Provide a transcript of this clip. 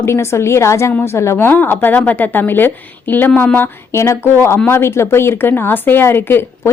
அப்படின்னு சொல்லி ராஜாங்கமும் சொல்லவும் அப்பதான் பார்த்தா தமிழ், இல்லை மாமா எனக்கோ அம்மா வீட்டில் போய் இருக்குன்னு ஆசையா இருக்கு, போய்.